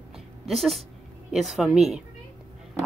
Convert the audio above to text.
This is for me.